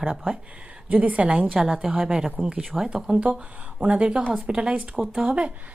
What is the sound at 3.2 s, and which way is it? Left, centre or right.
A woman's voice, right.